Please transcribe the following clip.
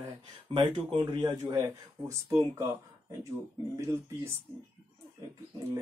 है। माइटोकॉन्ड्रिया जो है वो स्पर्म का जो मिडिल पीस।